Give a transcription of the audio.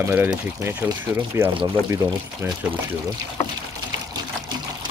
Kamerayla çekmeye çalışıyorum. Bir yandan da bidonu tutmaya çalışıyorum.